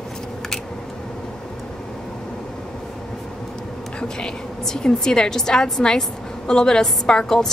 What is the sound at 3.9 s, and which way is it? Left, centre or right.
A woman's voice, centre.